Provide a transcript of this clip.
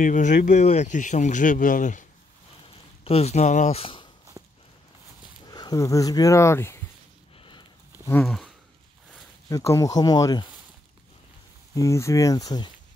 Wyżej były jakieś tam grzyby, ale to znalazł. Wyzbierali. No. Tylko muchomory. I nic więcej.